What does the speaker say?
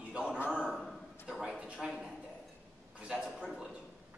You don't earn the right to train that day, because that's a privilege.